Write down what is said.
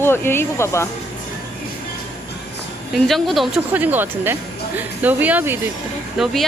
우와, 얘 이거 봐봐. 냉장고도 엄청 커진 것 같은데? 너비아비도 있다.